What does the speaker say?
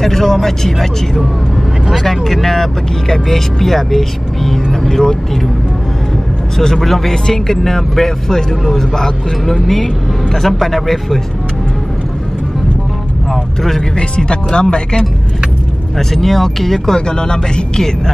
Ada seorang makcik tu. Terus kan kena pergi kat BHP lah. BHP nak beli roti dulu. So sebelum vaksin kena breakfast dulu, sebab aku sebelum ni tak sempat nak breakfast. Terus pergi vaksin, takut lambat kan. Rasanya okey je kot kalau lambat sikit.